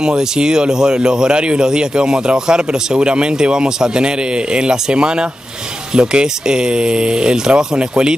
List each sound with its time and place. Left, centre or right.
0.0 s speech: centre